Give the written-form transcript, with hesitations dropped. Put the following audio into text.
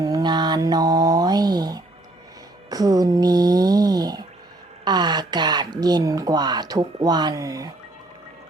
งานน้อย คืนนี้ อากาศเย็นกว่าทุกวัน